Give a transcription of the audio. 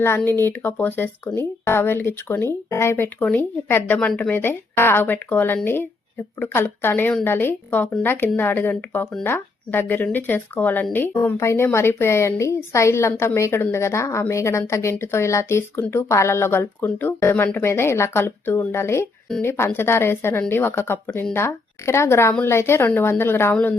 ఇలా అన్ని నీట్గా పోసేసుకుని స్టవ్ వెలిగించుకొని కడాయి పెట్టుకొని పెద్ద మంట మీదే కాగబెట్టుకోవాలండి. ఎప్పుడు కలుపుతానే ఉండాలి, పోకుండా కింద అడుగంటు పోకుండా దగ్గరుండి చేసుకోవాలండి. పైనే మరిగిపోయాయండి. సైడ్లంతా మేగడుంది కదా, ఆ మేగడంతా గెంటుతో ఇలా తీసుకుంటూ పాలల్లో కలుపుకుంటూ మంట మీద ఇలా కలుపుతూ ఉండాలి. పంచదార వేసానండి ఒక కప్పు నిండా. ఇక్కడ గ్రాముల్లో అయితే 200 గ్రాములు.